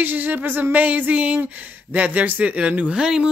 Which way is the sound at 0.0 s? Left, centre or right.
Right.